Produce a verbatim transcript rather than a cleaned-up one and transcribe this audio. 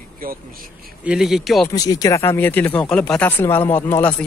Ikki oltmish ikki. Ellik ikki oltmish ikki raqamiga telefon qilib batafsil ma'lumotni olasiz.